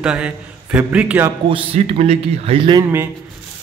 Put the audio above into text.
है। फैब्रिक की आपको सीट मिलेगी हाईलाइन में।